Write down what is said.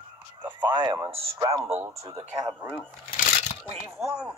The firemen scrambled to the cab roof. We've won!